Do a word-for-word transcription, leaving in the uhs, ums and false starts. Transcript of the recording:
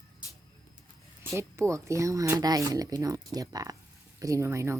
เฮ็ดปวกที่เฮาหาได้นั่นแหละพี่น้องอย่าปากไปดินมาใหม่น้อง.